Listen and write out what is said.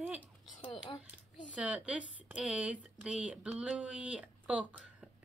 So this is the Bluey book.